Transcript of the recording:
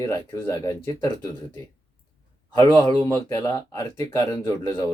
राखीव जागांची तरतूद होती. हळूहळू मग त्याला आर्थिक कारण जोडलं जाऊ.